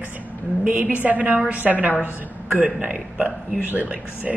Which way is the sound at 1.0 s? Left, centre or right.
Right.